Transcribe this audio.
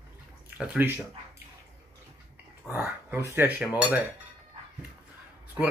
Отлично. Хрустящая, молодая. Скоро.